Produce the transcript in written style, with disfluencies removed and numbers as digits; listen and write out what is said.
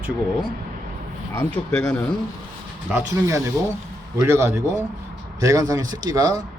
주고 안쪽 배관은 낮추는 게 아니고 올려 가지고 배관상의 습기가